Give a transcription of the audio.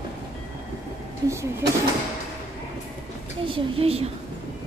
よいしょよいしょ。よいしょよいしょ。